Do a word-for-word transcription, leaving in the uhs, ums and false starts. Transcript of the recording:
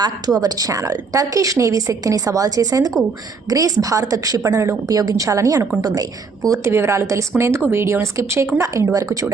Back to our channel. Turkish navy శక్తిని సవాల్ చేసేందుకు గ్రీస్ భారత క్షిపణులను ఉపయోగించాలని అనుకుంటుంది. పూర్తి వివరాలు తెలుసుకునేందుకు వీడియోను స్కిప్ చేయకుండా ఎండ్ వరకు చూడండి.